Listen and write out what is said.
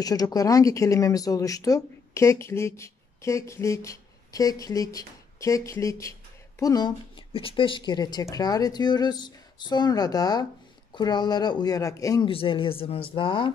Çocuklar, hangi kelimemiz oluştu? Keklik, keklik, keklik, keklik. Bunu 3-5 kere tekrar ediyoruz. Sonra da kurallara uyarak en güzel yazımızla.